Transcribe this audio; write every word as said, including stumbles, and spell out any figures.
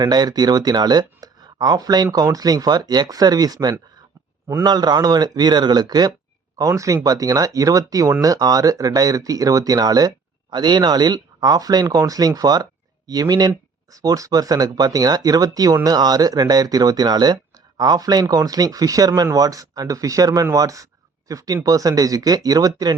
ரெண்டாயிரத்தி இருபத்தி நாலு. Offline counselling for ex servicemen, முன்னாள் இராணுவ வீரர்களுக்கு கவுன்சிலிங் பார்த்தீங்கன்னா இருபத்தி ஒன்று ஆறு ரெண்டாயிரத்தி இருபத்தி நாலு. அதே நாளில் offline counselling for eminent sports பர்சனுக்கு பார்த்தீங்கன்னா இருபத்தி ஒன்று ஆறு ரெண்டாயிரத்தி இருபத்தி நாலு. Offline counselling fishermen wards and fishermen wards fifteen பர்சன்டேஜுக்கு இருபத்தி ரெண்டு.